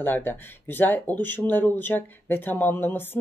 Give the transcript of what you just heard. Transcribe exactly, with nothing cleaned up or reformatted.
Güzel oluşumlar olacak ve tamamlamasını.